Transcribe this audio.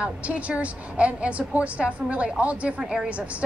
Teachers and support staff from really all different areas of study.